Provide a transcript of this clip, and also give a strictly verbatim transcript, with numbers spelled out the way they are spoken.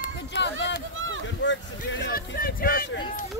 Good job, bud. Good work, Centennial. Keep the pressure.